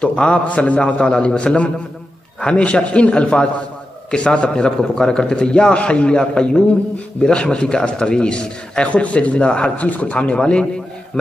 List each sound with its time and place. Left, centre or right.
0.0 s a man's voice: left